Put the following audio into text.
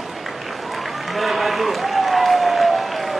બે બાજુ.